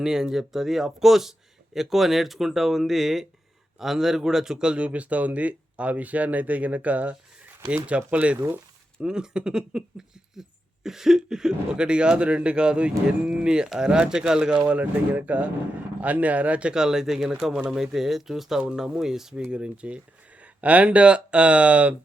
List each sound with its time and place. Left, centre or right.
0.0 s speech: centre
4.5 s speech: right
4.9 s speech: right
9.0 s speech: right
10.8 s speech: centre
14.7 s speech: right
16.7 s speech: centre
19.5 s speech: right